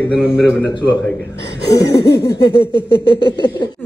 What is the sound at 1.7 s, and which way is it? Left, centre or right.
Speech, centre.